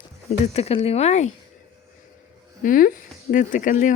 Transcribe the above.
দুধ করলি ভাই, দুধ করলি।